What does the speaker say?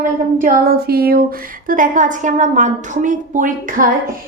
Welcome to all of you. তো দেখো, আজকে আমরা মাধ্যমিক পরীক্ষায়